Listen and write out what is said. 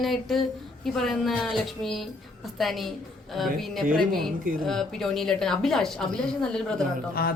ആയിട്ട് ഈ പറയുന്ന ലക്ഷ്മി, മസ്താനി, പിന്നെ പ്രവീൺ, പിന്നെ ഒനിലേട്ടൻ, അഭിലാഷ് നല്ലൊരു ബ്രദർ കേട്ടോ.